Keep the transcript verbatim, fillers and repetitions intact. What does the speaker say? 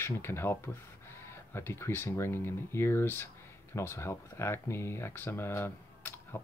It can help with uh, decreasing ringing in the ears. It can also help with acne, eczema, help.